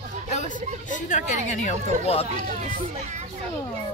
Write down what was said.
She's not getting any of the wubbies.